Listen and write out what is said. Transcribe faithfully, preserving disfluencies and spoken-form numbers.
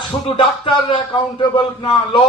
শুধু ডাক্তাররা অ্যাকাউন্টেবল না, ল।